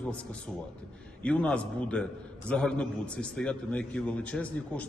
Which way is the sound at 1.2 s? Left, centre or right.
Centre.